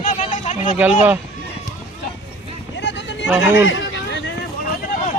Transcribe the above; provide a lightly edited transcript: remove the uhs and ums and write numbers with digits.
গ্যালবা, Rahul.